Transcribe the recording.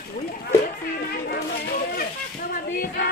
อุ้ย FC มาแล้วสวัสดีค่ะ